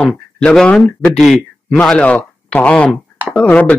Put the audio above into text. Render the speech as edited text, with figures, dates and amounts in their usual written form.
لبن، بدي معلقة طعام رب.